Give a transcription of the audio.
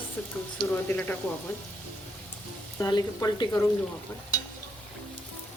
सुरुवातीला टाकू आपण. झाले की पलटी करून घेऊ आपण.